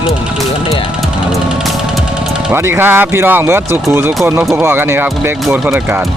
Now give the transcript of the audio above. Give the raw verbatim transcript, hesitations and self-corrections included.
ลงคือกันเนี่ย สวัสดีครับพี่น้องเบิร์ดสุขูสุคนมาพบกันนี่ครับเด็กบนพลการ